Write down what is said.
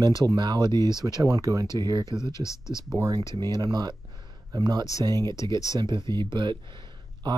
Mental maladies, which I won't go into here because it just is boring to me, and I'm not saying it to get sympathy, but